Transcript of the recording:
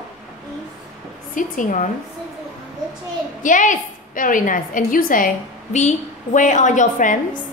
Is sitting on. Sitting on the train. Yes, very nice. And you say, V, where are your friends?